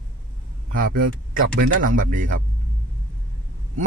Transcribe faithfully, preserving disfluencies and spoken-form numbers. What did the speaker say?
ภาพกลับเป็นด้านหลังแบบนี้ครับ